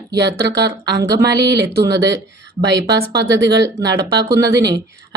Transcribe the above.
യാത്രക്കാർ അങ്കമാലിയിലെത്തുന്നത്. ബൈപ്പാസ് പദ്ധതികൾ നടപ്പാക്കുന്നതിന്.